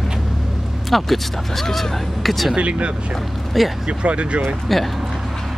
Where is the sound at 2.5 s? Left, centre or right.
Right.